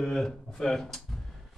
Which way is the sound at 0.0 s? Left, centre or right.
Centre.